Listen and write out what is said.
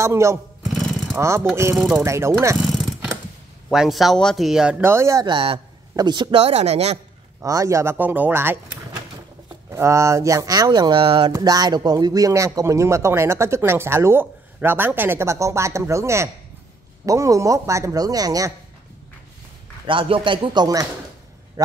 Ống nhung. Đó, bu e bu đồ đầy đủ nè. Hoàng sâu thì đới là nó bị sứt đới rồi nè nha. Đó, giờ bà con độ lại. Dàn áo dàn đai đồ còn nguyên nha con mình, nhưng mà con này nó có chức năng xả lúa. Rồi bán cây này cho bà con 350 ngàn, 41 350 ngàn nha. Rồi vô cây cuối cùng nè.